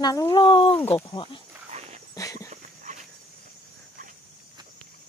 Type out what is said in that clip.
Nag loj nkaus qhov.